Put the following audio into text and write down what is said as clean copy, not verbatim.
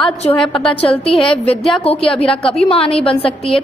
जो है पता चलती है विद्या को कि अभीरा कभी माँ नहीं बन सकती है।